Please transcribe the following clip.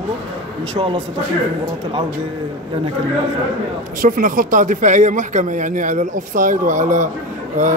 إن شاء الله ستكون في مباراة العودة لنا كلمة أخرى. شفنا خطة دفاعية محكمة يعني على ال offside وعلى.